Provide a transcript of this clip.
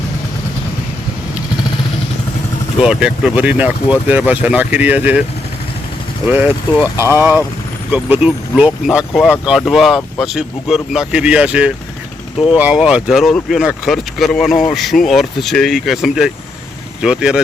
જો ટ્રેક્ટર ભરીને આખું અત્યારે પાછા નાખી રહ્યા છે. હવે તો આ બધું બ્લોક નાખવા, કાઢવા, પછી ભૂગર્ભ નાખી રહ્યા છે, તો આવા હજારો રૂપિયાના ખર્ચ કરવાનો શું અર્થ છે એ કંઈ સમજાય? જો અત્યારે.